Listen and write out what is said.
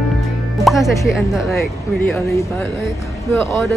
Class actually ended like really early, but like we were all just